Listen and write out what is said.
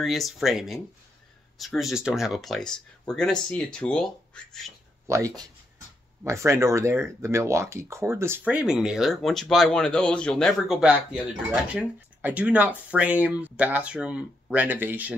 Framing, screws just don't have a place. We're gonna see a tool like my friend over there, the Milwaukee cordless framing nailer. Once you buy one of those, you'll never go back the other direction. I do not frame bathroom renovation.